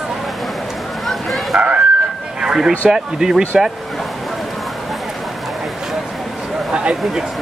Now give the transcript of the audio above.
All right. You reset? You do your reset? I think it's.